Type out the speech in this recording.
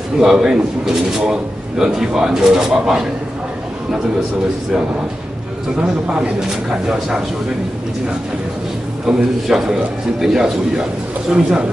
立法院不可能说有人提法案就要把罢免，那这个社会是这样的吗？总之那个罢免的门槛要下修，那你民进党他们是下修了，先等一下处理啊。所以民进党。